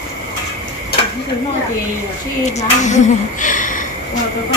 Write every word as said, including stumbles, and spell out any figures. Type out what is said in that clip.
Nó gì là